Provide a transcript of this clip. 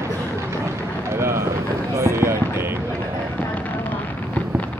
係啦，所以你係贏。